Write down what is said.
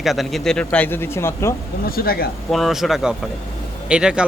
কাতান, কিন্তু এটার প্রাইসও দিচ্ছি মাত্র 1500 টাকা। 1500 টাকা অফারে। এটার।